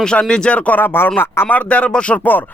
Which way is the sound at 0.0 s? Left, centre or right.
Centre.